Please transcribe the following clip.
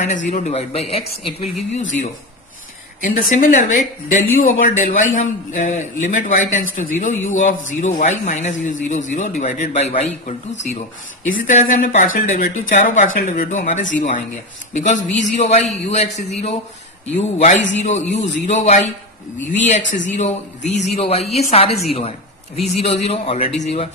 Minus 0 divide by x, it will give you 0. In the similar way, del u over del y हम limit y tends to 0 u of 0 y minus u 0 0 divided by y equal to 0. इसी तरह से हमने partial derivative, चारों partial derivative हमारे 0 आएंगे, because v 0 y, u x 0, u y 0, u 0 y, v x 0, v 0 y, ये सारे 0 हैं। V 0 0 already 0 है।